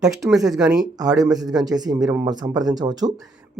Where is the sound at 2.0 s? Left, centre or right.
Centre.